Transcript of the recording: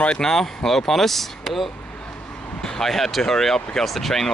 Right now. Hello, Pontus. Hello. I had to hurry up because the train